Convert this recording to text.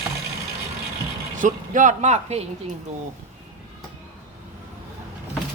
สุดยอดมากพี่จริงๆดู